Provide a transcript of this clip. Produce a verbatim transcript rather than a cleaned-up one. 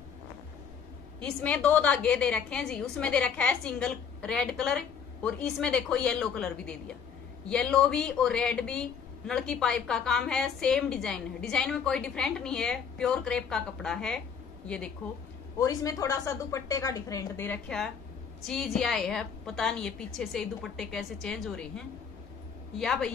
इसमें दो धागे दे रखे हैं जी, उसमें दे रखा है single red colour और इसमें देखो येलो कलर भी दे दिया, येलो भी और रेड भी। नलकी पाइप का काम है, सेम डिजाइन है, डिजाइन में कोई डिफरेंट नहीं है, प्योर क्रेप का कपड़ा है ये देखो। और इसमें थोड़ा सा दुपट्टे का डिफरेंट दे रखा है, चीज यह है, पता नहीं है पीछे से दुपट्टे कैसे चेंज हो रहे हैं या भाई।